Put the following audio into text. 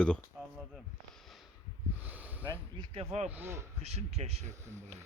Anladım. Ben ilk defa bu kışın keşfettim burayı.